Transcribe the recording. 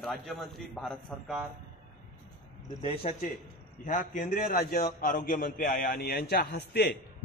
राज्यमंत्री, भारत सरकार देशाचे ह्या केंद्रीय राज्य आरोग्यमंत्री आहे आणि यांच्या हस्ते.